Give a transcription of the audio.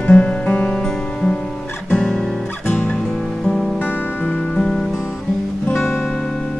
(no speech)